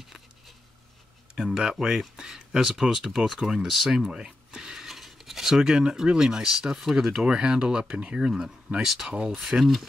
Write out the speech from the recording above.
and that way, as opposed to both going the same way. So again, really nice stuff. Look at the door handle up in here and the nice tall fin.